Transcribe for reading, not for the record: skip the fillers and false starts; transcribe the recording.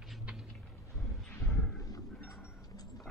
(no speech)